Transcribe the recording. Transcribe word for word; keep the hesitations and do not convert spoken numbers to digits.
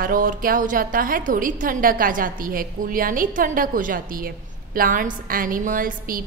ओर क्या हो जाता है? थोड़ी ठंडक आ जाती है। कूल यानी ठंडक हो जाती है। Plants, animals, people.